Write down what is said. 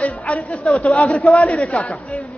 عەرەق ئێستەوە ئاگرەکە وا لێرێ کاکە.